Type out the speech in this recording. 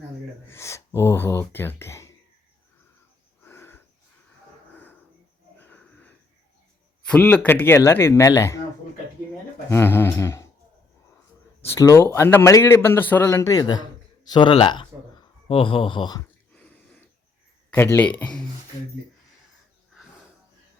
ಓಹೋ, okay okay. Full ಕಟ್ಟಿಗೆ ಅಲ್ಲ ರೀ ಇದು ಮೇಲೆ? ಫುಲ್ ಕಟ್ಟಿಗೆ ಮೇಲೆ. ಹ್ಞೂ ಹ್ಞೂ ಹ್ಞೂ ಸ್ಲೋ ಅಂದ್ರೆ ಮಳೆಗಿಳಿ ಬಂದ್ರೆ ಸೋರಲ್ಲನ್ರಿ ಇದು? ಸೋರಲ್ಲ. ಓಹೋ ಹೋ, ಕಡ್ಲಿ. ಕಡ್ಲಿ.